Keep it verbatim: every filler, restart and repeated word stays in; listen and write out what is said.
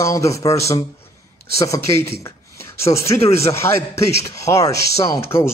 Sound of person suffocating. So stridor is a high-pitched, harsh sound caused